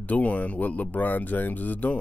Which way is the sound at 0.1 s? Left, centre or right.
Left.